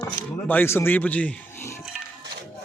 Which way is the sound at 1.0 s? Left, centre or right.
Left.